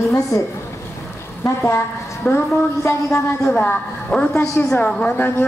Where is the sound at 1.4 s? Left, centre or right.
Left.